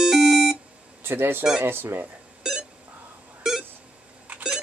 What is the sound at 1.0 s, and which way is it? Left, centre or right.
Speech, right.